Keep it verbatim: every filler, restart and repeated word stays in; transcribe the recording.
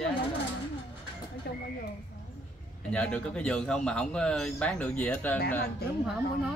Nhờ được có cái giường không mà không có bán được gì hết trơn rồi. Đúng, không có nói.